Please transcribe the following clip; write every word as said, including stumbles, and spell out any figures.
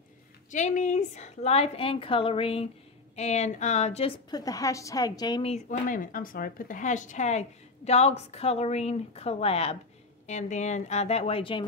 Jamie's Life and Coloring, and uh, just put the hashtag Jamie's, wait a minute, I'm sorry, put the hashtag Dogs Coloring Collab, and then uh, that way Jamie